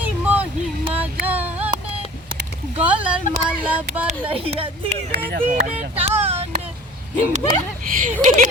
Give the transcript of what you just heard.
মহিমা জানে, গলার মালা বানাইয়া ধীরে ধীরে টানে।